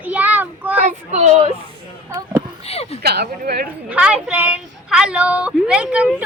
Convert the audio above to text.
Yeah, of course. Course. Hi friends, hello, welcome.